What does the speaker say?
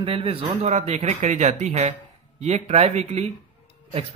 Railway zone द्वारा देखरेख करी जाती है। ये एक ट्राई वीकली।